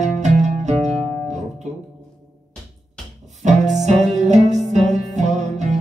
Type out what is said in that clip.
ضربته فا صول لا صول فا.